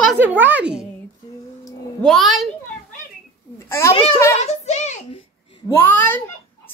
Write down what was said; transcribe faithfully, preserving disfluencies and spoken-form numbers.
Wasn't ready. One. I was trying to sing. One.